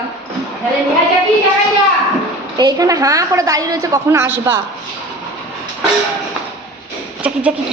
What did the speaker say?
এইখানে হাঁ করে দাঁড়িয়ে রয়েছে, কখন আসবা। জাকি জাকি।